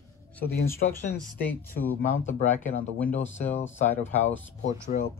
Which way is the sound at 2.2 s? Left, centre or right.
Left.